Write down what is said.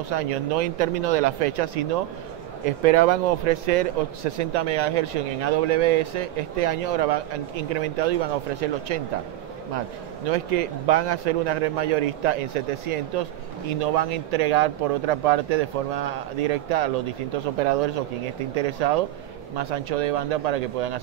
Años, no en términos de la fecha, sino esperaban ofrecer 60 MHz en AWS, este año ahora han incrementado y van a ofrecer 80 más. No es que van a hacer una red mayorista en 700 y no van a entregar por otra parte de forma directa a los distintos operadores o quien esté interesado más ancho de banda para que puedan hacer.